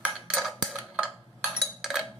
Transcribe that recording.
(no speech)